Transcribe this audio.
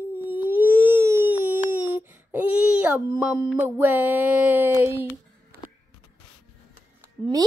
I'm on my way. Me?